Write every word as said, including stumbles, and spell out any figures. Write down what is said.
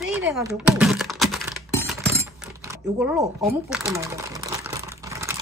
세일해가지고 이걸로 어묵볶음 하려고요.